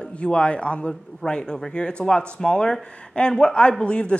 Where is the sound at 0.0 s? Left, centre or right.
Left.